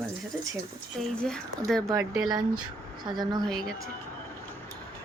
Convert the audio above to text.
তোমাদের সাথে শেয়ার করছি। এই যে ওদের বার্থডে লাঞ্চ সাজানো হয়ে গেছে।